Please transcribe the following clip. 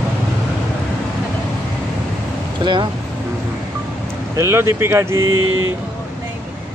चले हाँ। हेलो दीपिका जी।